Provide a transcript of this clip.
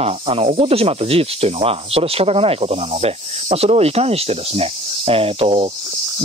起こってしまった事実というのは、それは仕方がないことなので、それをいかにしてですね、